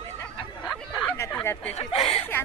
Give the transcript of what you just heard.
Venga, tírate, si estás deseando.